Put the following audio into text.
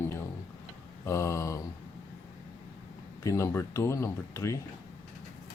Yung pin number 2, number 3.